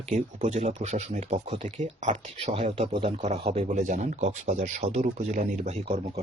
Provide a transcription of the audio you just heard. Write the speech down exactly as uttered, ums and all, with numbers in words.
উপজেলা প্রশাসনের পক্ষ থেকে আর্থিক সহায়তা প্রদান করা হবে বলে জানান কক্সবাজার সদর উপজেলা নির্বাহী কর্মকর্তা।